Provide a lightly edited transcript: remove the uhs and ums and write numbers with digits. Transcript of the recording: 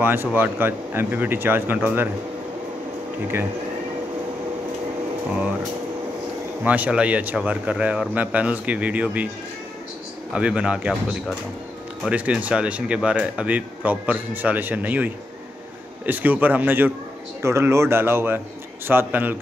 500 वाट का MPPT charge controller है, ठीक है। और माशाल्लाह ये अच्छा वर्क कर रहा है। और मैं पैनल्स की वीडियो भी अभी बना के आपको दिखाता हूँ। और इसके इंस्टॉलेशन के बारे अभी प्रॉपर इंस्टॉलेशन नहीं हुई। इसके ऊपर हमने जो टोटल लोड डाला हुआ है 7 पैनल।